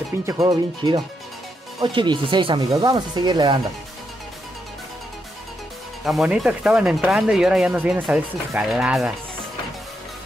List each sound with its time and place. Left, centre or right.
0.3 s speech: centre
6.0 s speech: centre